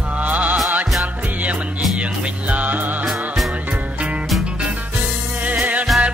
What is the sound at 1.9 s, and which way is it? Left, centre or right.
Music, right.